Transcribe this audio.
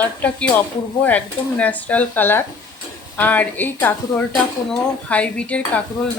কালারটা কি অপূর্ব, একদম ন্যাচারাল কালার। আর এই কাঁকরোলটা কোনো হাইব্রিডের কাঁকরোল।